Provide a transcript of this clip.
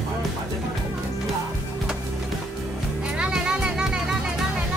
嚟啦嚟啦嚟啦嚟啦嚟啦嚟啦！